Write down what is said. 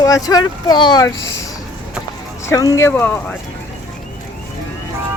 বছর পর সঙ্গে বর।